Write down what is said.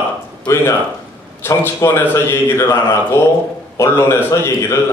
왜냐? 정치권에서 얘기를 안 하고 언론에서 얘기를